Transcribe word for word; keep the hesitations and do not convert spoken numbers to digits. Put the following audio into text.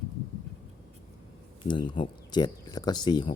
หนึ่งหกเจ็ดแล้วก็สี่หก